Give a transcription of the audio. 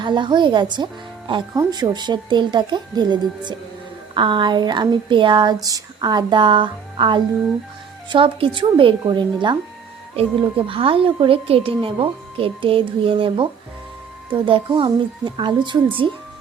ঢালা হয়ে গেছে, এখন সর্ষের তেলটাকে ঢেলে দিচ্ছে। আর আমি পেঁয়াজ, আদা, আলু সব কিছু বের করে নিলাম। এগুলোকে ভালো করে কেটে নেব, কেটে ধুয়ে নেব। তো দেখো আমি আলু ছুলছি।